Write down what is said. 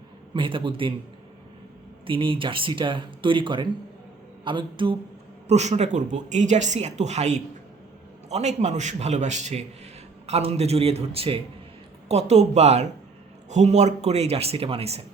মেহতাবউদ্দিন, তিনি জার্সিটা তৈরি করেন। আমি একটু প্রশ্নটা করব, এই জার্সি এত হাইপ, অনেক মানুষ ভালোবাসছে, আনন্দে জড়িয়ে ধরছে, কতবার হোমওয়ার্ক করে এই জার্সিটা বানাইছেন?